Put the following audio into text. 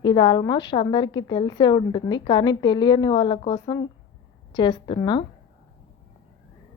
ఇది ఆల్మోస్ట్ అందరికీ తెలిసే ఉంటుంది, కానీ తెలియని వాళ్ళ కోసం చేస్తున్నా.